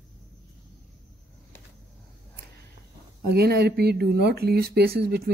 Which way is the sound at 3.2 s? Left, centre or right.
Right.